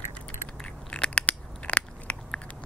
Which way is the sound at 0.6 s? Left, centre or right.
Centre.